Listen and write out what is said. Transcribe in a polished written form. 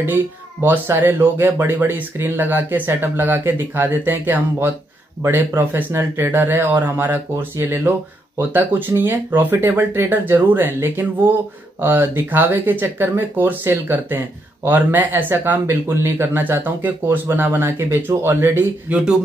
बहुत सारे लोग हैं बड़ी बड़ी स्क्रीन लगा के, सेटअप लगा के दिखा देते हैं कि हम बहुत बड़े प्रोफेशनल ट्रेडर है और हमारा कोर्स ये ले लो। होता कुछ नहीं है। प्रॉफिटेबल ट्रेडर जरूर हैं, लेकिन वो दिखावे के चक्कर में कोर्स सेल करते हैं और मैं ऐसा काम बिल्कुल नहीं करना चाहता हूं कि कोर्स बना बना के बेचूं। Already YouTube.